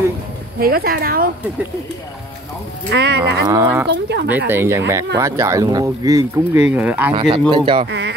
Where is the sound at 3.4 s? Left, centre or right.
Centre.